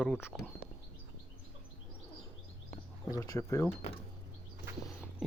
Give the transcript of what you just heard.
Ручку зачепив.